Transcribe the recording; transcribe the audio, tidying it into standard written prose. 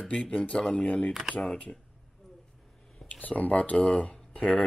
Beeping, telling me I need to charge it. So I'm about to pair